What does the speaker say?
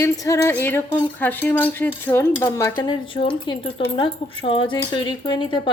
তেল ছাড়া এরকম খাসির মাংসের ঝোল বা মাটনের ঝোল কিন্তু তোমরা খুব সহজেই তৈরি করে নিতে পারো।